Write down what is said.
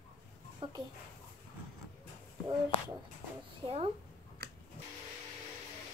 Okay. Your here.